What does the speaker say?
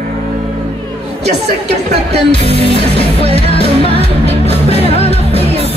Ya sé que pretendías que fuera romántico, pero no.